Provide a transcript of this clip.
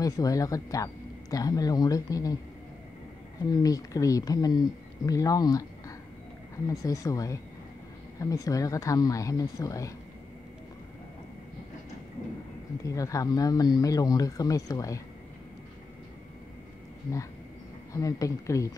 ไม่สวยเราก็จับให้มันลงลึกนิดนึง ให้มันมีกลีบให้มันมีร่องอ่ะ ให้มันสวยๆ ถ้าไม่สวยเราก็ทำใหม่ให้มันสวย บางทีเราทำแล้วมันไม่ลงลึกก็ไม่สวย นะ ให้มันเป็นกลีบ